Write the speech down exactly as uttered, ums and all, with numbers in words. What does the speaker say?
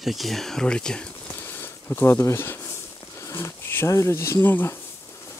Всякие ролики выкладывают. Щавеля здесь много.